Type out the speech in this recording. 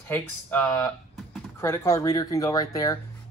Takes credit card reader can go right there.